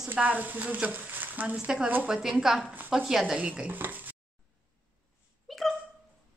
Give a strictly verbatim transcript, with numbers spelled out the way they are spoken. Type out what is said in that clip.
Susidaro, tai žodžiu, man vis tiek labiau patinka tokie dalykai. Mikro.